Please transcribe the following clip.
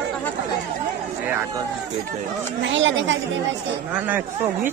ए आगल में। महिला देखा। ना ना 120।